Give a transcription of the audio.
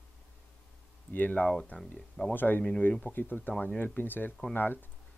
Y en la O también. Vamos a disminuir un poquito el tamaño del pincel con Alt.